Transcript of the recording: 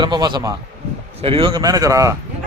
ரொம்ப மோசமா? சரி, இவங்க மேனேஜரா?